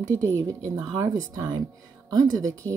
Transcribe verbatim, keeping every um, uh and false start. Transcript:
To David in the harvest time unto the cave.